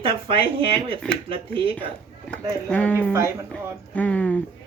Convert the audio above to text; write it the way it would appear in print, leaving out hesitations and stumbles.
ถ้าไฟแฮงเนี่ย 10 นาทีก็ได้แล้ว นี่ไฟมันอ่อน